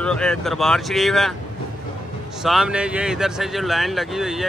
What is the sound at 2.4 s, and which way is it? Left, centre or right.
Speech, centre.